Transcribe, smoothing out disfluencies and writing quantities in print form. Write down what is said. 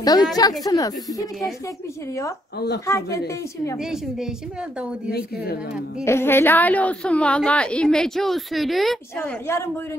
Dağıtacaksınız. Kimi keşkek pişiriyor. Allah kabul etsin. Herkes değişim yapıyor. Değişim değişim öyle davul diyoruz. Ne güzel ama. Helal olsun vallahi imece usulü. İnşallah yarın buyurun.